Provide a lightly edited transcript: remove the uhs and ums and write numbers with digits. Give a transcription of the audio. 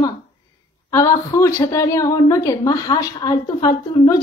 اوا خور ݯھتراریان غون نو کیت، مہ ہݰ آلتو فالتو نو۔